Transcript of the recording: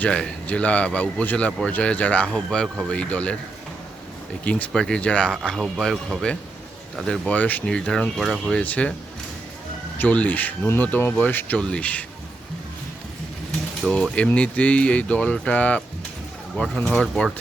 পর্যায়ে, জেলা বা উপজেলা পর্যায়ে যারা আহ্বায়ক হবে এই দলের, এই কিংস পার্টির যারা আহ্বায়ক হবে, তাদের বয়স নির্ধারণ করা হয়েছে 40, ন্যূনতম বয়স 40। তো এমনিতেই এই দলটা গঠন হওয়ার পর।